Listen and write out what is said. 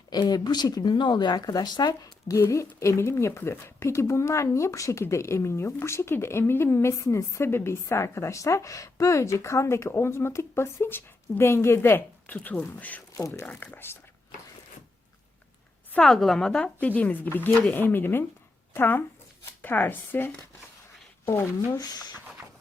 Bu şekilde ne oluyor arkadaşlar? Geri emilim yapılıyor. Peki bunlar niye bu şekilde emiliyor? Bu şekilde emilmesinin sebebi ise arkadaşlar, böylece kandaki ozmotik basınç dengede tutulmuş oluyor arkadaşlar. Salgılamada dediğimiz gibi geri emilimin tam tersi olmuş.